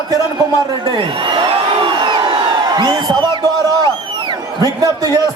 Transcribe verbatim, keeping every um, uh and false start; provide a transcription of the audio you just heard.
కిరణ్ కుమార్ రెడ్డి. ఈ సభ ద్వారా విజ్ఞప్తి చేస్తూ.